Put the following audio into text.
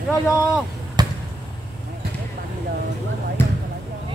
Vô vô.